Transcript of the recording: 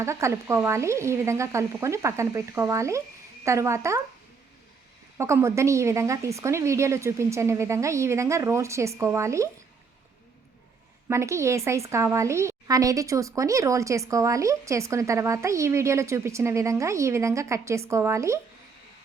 కలుపుకోవాలి. ఈ విధంగా కలుపుకొని పక్కన పెట్టుకోవాలి. తరువాత ఒక ముద్దని ఈ విధంగా తీసుకొని వీడియోలో చూపించిన విధంగా ఈ విధంగా రోల్ చేసుకోవాలి. మనకి ఏ సైజ్ కావాలి అనేది చూసుకొని రోల్ చేసుకోవాలి. చేసుకున్న తర్వాత ఈ వీడియోలో చూపించిన విధంగా ఈ విధంగా కట్ చేసుకోవాలి.